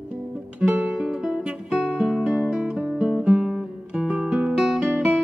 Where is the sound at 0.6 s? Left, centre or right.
Centre.